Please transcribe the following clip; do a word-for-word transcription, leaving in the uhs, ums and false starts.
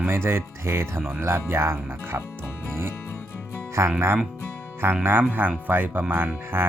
ไม่ได้เทถนนลาดยางนะครับ ตรงนี้ ห่างน้ำ ห่างน้ำห่างไฟประมาณ ห้า